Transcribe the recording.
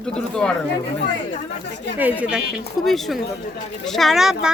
একটু দ্রুত অর্ডার করবেন। এই যে দেখেন, খুবই সুন্দর। সারা।